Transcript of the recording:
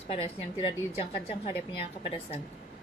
Padas yang tidak dijangka-jangka dia punya kepedasan.